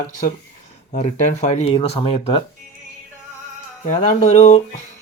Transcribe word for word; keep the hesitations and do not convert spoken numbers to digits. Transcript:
Tax return file ചെയ്യുന്ന സമയത്ത് ഏതാണ്ട് ഒരു.